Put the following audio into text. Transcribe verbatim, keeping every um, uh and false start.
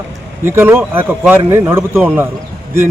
ఇంకనూ ఆ యొక్క క్వారీని నడుపుతూ ఉన్నారు. దీన్ని.